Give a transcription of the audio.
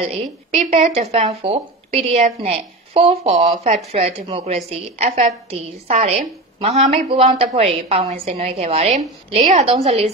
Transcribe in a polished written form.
People Defense Force PDF နဲ့ Force for Federal Democracy FFD စတဲ့မဟာမိတ်ပူးပေါင်းတပ်ဖွဲ့တွေပါဝင်ဆင်နွှဲခဲ့ပါတယ်။434